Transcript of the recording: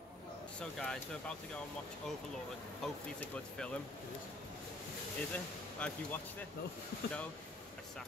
So guys, we're about to go and watch Overlord. Hopefully it's a good film. It is. Is it? Have you watched it? No. No? I sat.